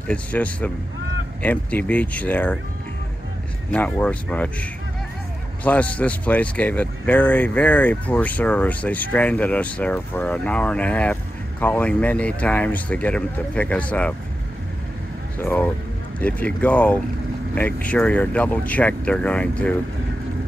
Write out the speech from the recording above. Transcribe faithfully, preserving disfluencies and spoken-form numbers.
It's just an empty beach there. It's not worth much. Plus, this place gave it very, very poor service. They stranded us there for an hour and a half, calling many times to get them to pick us up. So if you go, make sure you're double checked they're going to.